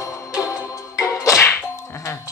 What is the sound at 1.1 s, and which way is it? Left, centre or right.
Whack, left.